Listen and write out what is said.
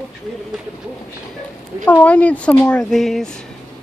Oh, I need some more of these.